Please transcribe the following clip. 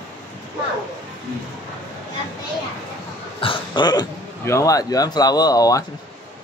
You want what? You want flower or what?